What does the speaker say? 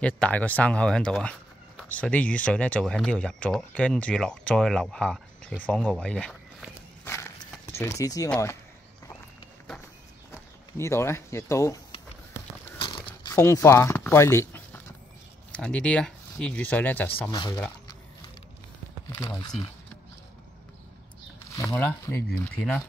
一大個山口喺度啊，所以啲雨水咧就會喺呢度入咗，跟住落再樓下廚房個位嘅。除此之外，呢度咧亦都風化龜裂啊！呢啲咧啲雨水咧就滲落去噶啦，呢啲位置。另外啦，呢圓片啦。